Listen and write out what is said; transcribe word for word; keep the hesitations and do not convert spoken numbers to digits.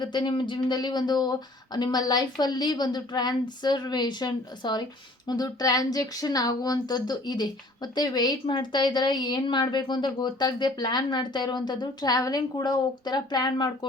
ನಿಮ್ಮ ಜೀವನದಲ್ಲಿ ಒಂದು, ನಿಮ್ಮ ಲೈಫಲ್ಲಿ ಒಂದು ಟ್ರಾನ್ಸರ್ವೇಷನ್, ಸಾರಿ, ಒಂದು ಟ್ರಾನ್ಸಾಕ್ಷನ್ ಆಗುವಂಥದ್ದು ಇದೆ. ಮತ್ತು ವೆಯ್ಟ್ ಮಾಡ್ತಾ ಇದ್ದಾರೆ, ಏನು ಮಾಡಬೇಕು ಅಂತ ಗೊತ್ತಾಗದೆ ಪ್ಲ್ಯಾನ್ ಮಾಡ್ತಾ ಇರುವಂಥದ್ದು. ಟ್ರಾವೆಲಿಂಗ್ ಕೂಡ ಹೋಗ್ತಾರೆ, ಪ್ಲ್ಯಾನ್ ಮಾಡ್ಕೊಂಡು.